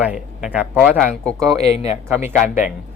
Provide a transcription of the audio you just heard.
นะครับ เพราะว่าทาง Google เองเนี่ยเขามีการแบ่ง